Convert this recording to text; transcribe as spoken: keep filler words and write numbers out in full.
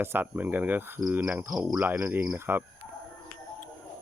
กษัตริย์เหมือนกันก็คือนางทองอุไรนั่นเองนะครับ